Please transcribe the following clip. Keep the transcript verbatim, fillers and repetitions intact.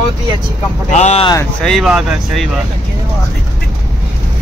बहुत ही अच्छी कंफर्टेबल। हाँ सही बात है, सही बात है।